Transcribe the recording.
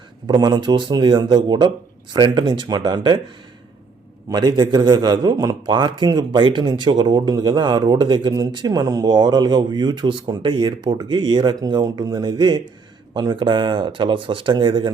ఇప్పుడు మనం చూస్తుంది ఇదంతా కూడా ఫ్రంట్ నుంచి మాట, అంటే మరీ దగ్గరగా కాదు, మన పార్కింగ్ బయట నుంచి ఒక రోడ్డు ఉంది కదా, ఆ రోడ్డు దగ్గర నుంచి మనం ఓవరాల్గా వ్యూ చూసుకుంటే ఎయిర్పోర్ట్కి ఏ రకంగా ఉంటుంది అనేది మనం ఇక్కడ చాలా స్పష్టంగా అయితే.